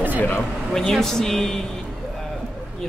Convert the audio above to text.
You know? When you see, you